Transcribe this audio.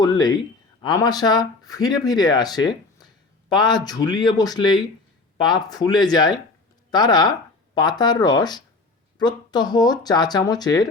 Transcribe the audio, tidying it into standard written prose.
করলেই আমাশা ফিরে ফিরে আসে, পা ঝুলিয়ে বসলেই পা ফুলে যায়, তারা পাতার রস প্রত্যহ চা চামচের।